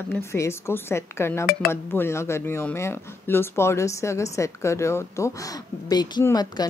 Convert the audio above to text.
अपने फेस को सेट करना मत भूलना गर्मियों में। लूज़ पाउडर से अगर सेट कर रहे हो तो बेकिंग मत करना।